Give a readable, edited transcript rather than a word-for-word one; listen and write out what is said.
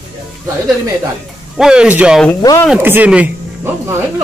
Saya dari Medan. Wih, jauh banget ke sini. Oh, main.